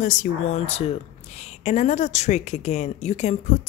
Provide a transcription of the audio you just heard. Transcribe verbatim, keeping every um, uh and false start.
As you want to. And another trick again, you can put